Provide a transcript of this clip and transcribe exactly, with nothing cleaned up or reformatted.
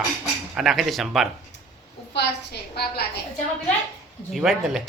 આ નાખી દે સંભાર. ઉપવાસ છે, પાપ લાગે. ચા પીવાય? પીવાય જ ને, લે.